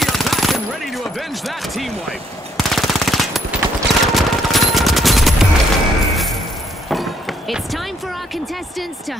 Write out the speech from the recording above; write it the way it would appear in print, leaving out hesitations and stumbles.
Are back and ready to avenge that team wipe. It's time for our contestants to